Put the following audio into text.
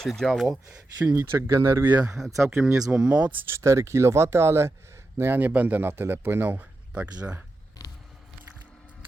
Się działo. Silniczek generuje całkiem niezłą moc, 4 kW, ale no ja nie będę na tyle płynął, także.